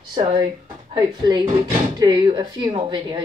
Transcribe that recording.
So hopefully we can do a few more videos.